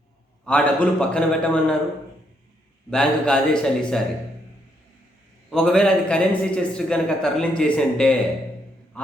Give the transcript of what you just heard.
ఆ డబ్బులు పక్కన పెట్టమన్నారు బ్యాంకుకు ఆదేశాలు ఈసారి. ఒకవేళ అది కరెన్సీ చెస్ట్ కనుక తరలించేసి అంటే.